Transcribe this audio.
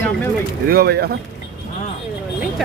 ఇదిగో భయ్యా. ఇదిగోండి.